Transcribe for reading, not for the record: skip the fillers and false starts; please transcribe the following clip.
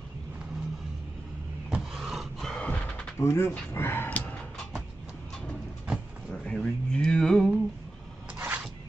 All right, here we go.